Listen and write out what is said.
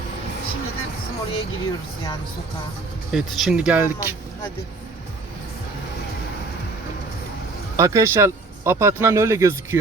Şimdi de bizim oraya giriyoruz yani sokağa. Evet, şimdi geldik. Tamam, hadi. Arkadaşlar, apartman öyle gözüküyor.